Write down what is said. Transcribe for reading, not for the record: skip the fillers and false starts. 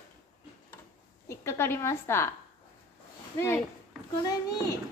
引っかかりました。で、これに。